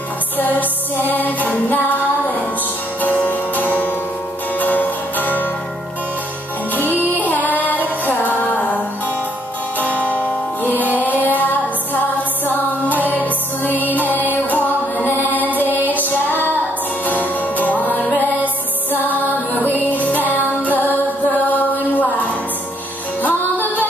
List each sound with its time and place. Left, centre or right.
0.4 s music: left
6.7 s music: left
9.8 s music: left
16.1 s female singing: left
17.0 s music: left
23.2 s music: left